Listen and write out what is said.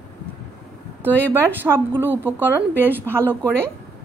তো এবার সবগুলো উপকরণ বেশ ভালো করে